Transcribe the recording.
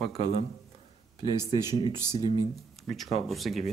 Bakalım. PlayStation 3 Slim'in güç kablosu gibi.